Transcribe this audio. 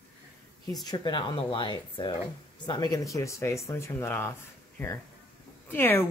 He's tripping out on the light, so he's not making the cutest face. Let me turn that off. Here. There.